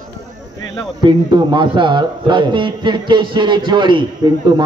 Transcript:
Pintu Masal. Pratik Tidke, शेरेचीवाडी. Pintu.